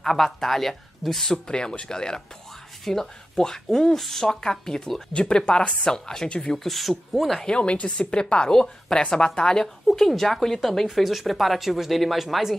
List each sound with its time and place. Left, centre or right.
0.0 s speech: centre
1.5 s a woman's voice: left; by 7.4 s centre
7.4 s a woman's voice: left
9.8 s speech: centre